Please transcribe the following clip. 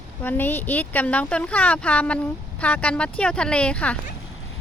วันนี้อีทกับน้องต้นข้าวพากันมาเที่ยวทะเลค่ะ